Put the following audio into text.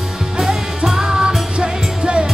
Ain't trying to change it.